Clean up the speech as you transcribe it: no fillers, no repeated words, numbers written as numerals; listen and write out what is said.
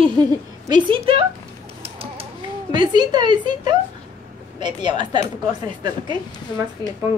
Besito. Besito, besito. Vete, ya va a estar tu cosa esta, ¿ok? Nomás que le pongo.